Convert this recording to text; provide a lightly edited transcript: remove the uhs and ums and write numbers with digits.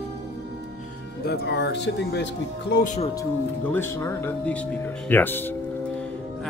That are sitting basically closer to the listener than these speakers. Yes.